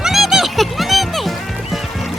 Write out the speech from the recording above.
Nanete! Nanete!